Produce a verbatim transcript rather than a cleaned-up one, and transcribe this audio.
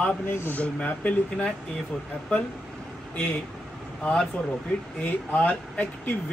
आपने Google map पे लिखना है A for apple, A R for rocket, A R active.